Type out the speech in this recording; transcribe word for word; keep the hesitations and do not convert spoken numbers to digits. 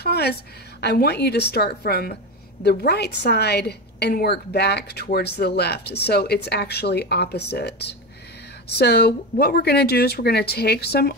Because I want you to start from the right side and work back towards the left, so it's actually opposite. So what we're gonna do is we're gonna take some